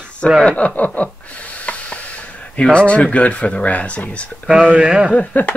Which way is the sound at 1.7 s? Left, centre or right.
Left.